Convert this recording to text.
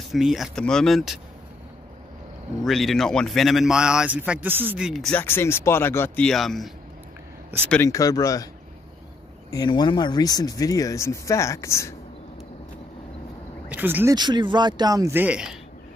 Me at the moment. Really do not want venom in my eyes. In fact, this is the exact same spot I got the spitting cobra in one of my recent videos. In fact, it was literally right down there.